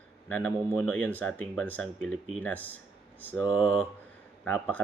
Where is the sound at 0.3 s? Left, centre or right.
Centre.